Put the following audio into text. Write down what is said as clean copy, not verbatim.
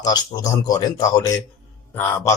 বাতাস প্রদান করেন তাহলে।